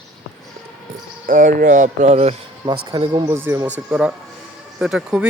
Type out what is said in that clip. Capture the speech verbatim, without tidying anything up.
আর আপনার মাঝখানে গম্বুজ দিয়ে মসজিদ করা। তো এটা খুবই।